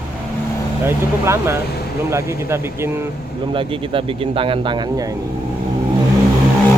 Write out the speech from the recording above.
Cukup lama, belum lagi kita bikin tangan-tangannya ini.